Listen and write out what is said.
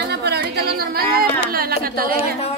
Pero ahorita lo normal es por lo de la cataleya.